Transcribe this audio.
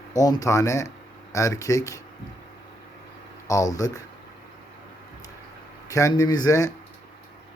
10 tane erkek aldık. Kendimize.